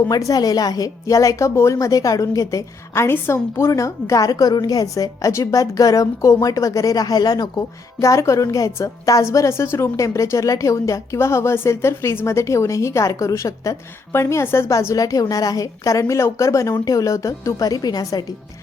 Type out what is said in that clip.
कोमट झालेला आहे. याला एका बोलमध्ये काढून घेते आणि संपूर्ण गार करून घ्यायचं आहे. अजिबात गरम कोमट वगैरे राहायला नको, गार करून घ्यायचं. तासभर असंच रूम टेम्परेचरला ठेवून द्या किंवा हवं असेल तर फ्रीजमध्ये ठेवूनही गार करू शकतात, पण मी असंच बाजूला ठेवणार आहे कारण मी लवकर बनवून ठेवलं होतं दुपारी पिण्यासाठी.